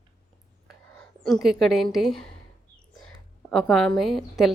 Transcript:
ఇంక ఇక్కడ ఏంటి, ఒక ఆమె తెల్ల.